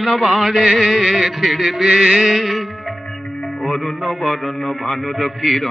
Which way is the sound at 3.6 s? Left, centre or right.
Centre.